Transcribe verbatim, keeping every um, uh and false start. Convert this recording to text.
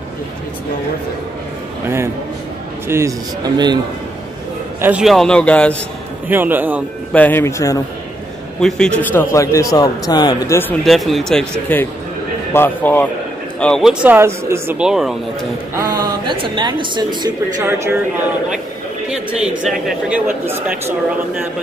It, it's well worth it. Man, Jesus. I mean, as you all know, guys, here on the um, Bad Hemi channel, we feature stuff like this all the time, but this one definitely takes the cake by far. Uh, what size is the blower on that thing? Uh, that's a Magnuson supercharger. Um, I can't tell you exactly. I forget what the specs are on that, but.